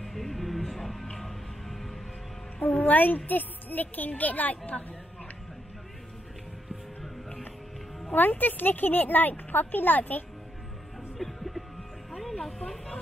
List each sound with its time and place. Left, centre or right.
0.0 s music: centre
2.8 s a sound: left
3.3 s speech: left
8.1 s speech: left
11.1 s music: centre
12.4 s a sound: centre